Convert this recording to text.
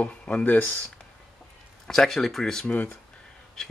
On this, it's actually pretty smooth.